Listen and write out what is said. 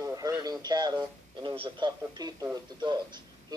Were herding cattle, and there was a couple people with the dogs. He